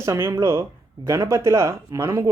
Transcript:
సమయంలో గణపతిలా మనము.